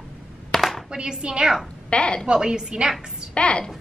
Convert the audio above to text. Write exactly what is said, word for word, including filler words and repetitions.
What do you see now? Bed. What will you see next? Bed.